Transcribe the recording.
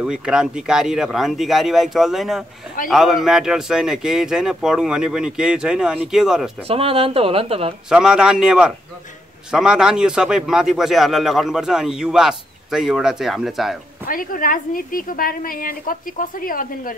उही क्रान्तिकारी र भ्रान्तिकारी बाहेक चल्दैन। अब म्याटर छैन, केही छैन, पढौँ भने पनि केही छैन, अनि के गरोस् त? समाधान त होला नि त बाबा। समाधान नेभर। समाधान यो सबै माथि बसेहरूलाई लगाउनुपर्छ। अनि युवा चाहिँ एउटा चाहिँ हामीले चाह्यो। अहिलेको राजनीतिको बारेमा यहाँले कति कसरी अध्ययन?